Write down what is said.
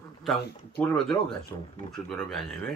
Tam kurwa droga są klucze do robienia, wiesz?